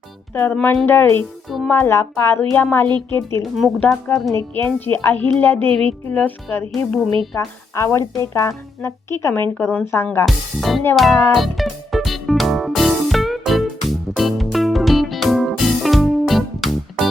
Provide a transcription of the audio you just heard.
तर मंडळी, तुम्हाला पारू या मालिकेतील मुग्धा कर्णिक यांची अहिल्यादेवी किर्लोस्कर ही भूमिका आवडते का? नक्की कमेंट करून सांगा. धन्यवाद.